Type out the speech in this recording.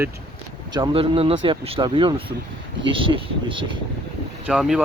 Camlarını nasıl yapmışlar biliyor musun? Yeşil, yeşil. Cami var.